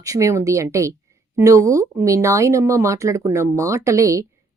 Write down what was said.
సాక్ష్యమేముంది అంటే, నువ్వు మీ నాయనమ్మ మాట్లాడుకున్న మాటలే.